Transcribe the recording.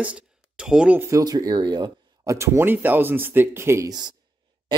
Total filter area, a 20 thousandths thick case,